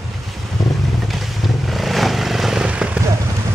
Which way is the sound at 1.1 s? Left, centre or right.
Centre.